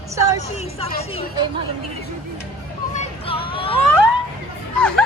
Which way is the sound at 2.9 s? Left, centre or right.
Centre.